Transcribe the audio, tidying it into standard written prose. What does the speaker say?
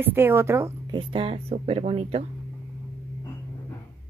Este otro que está súper bonito.